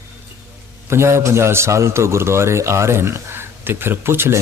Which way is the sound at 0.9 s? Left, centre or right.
Right.